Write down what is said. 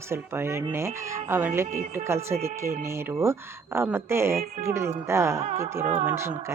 ಸ್ವಲ್ಪ ಎಣ್ಣೆ, ಆಮೇಲೆ ಹಿಟ್ಟು ಕಲಸೋದಕ್ಕೆ ನೀರು, ಮತ್ತು ಗಿಡದಿಂದ ಕಿತ್ತಿರೋ ಮೆಣಸಿನ್ಕಾಯಿ.